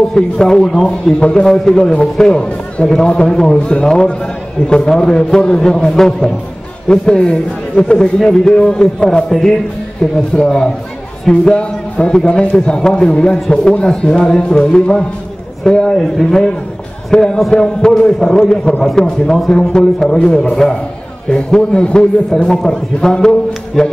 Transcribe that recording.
K1 y por qué no decirlo de boxeo, ya que estamos también con el entrenador y coordinador de deportes, señor Mendoza. Este pequeño video es para pedir que nuestra ciudad, prácticamente San Juan de Lurigancho, una ciudad dentro de Lima, sea el primer, no sea un pueblo de desarrollo en formación, sino sea un pueblo de desarrollo de verdad. En junio y julio estaremos participando y acá.